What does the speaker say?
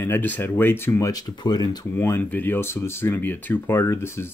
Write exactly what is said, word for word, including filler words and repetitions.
And I just had way too much to put into one video, so this is gonna be a two-parter. This is